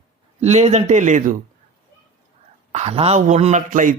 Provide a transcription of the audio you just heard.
లేదంటే లేదు. అలా ఉన్నట్లయితే.